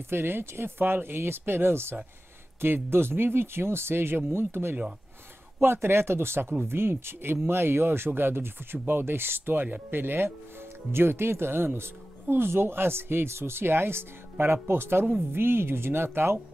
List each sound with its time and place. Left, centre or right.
0.1 s speech: right